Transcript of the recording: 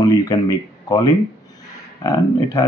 Only you can make calling, and it has.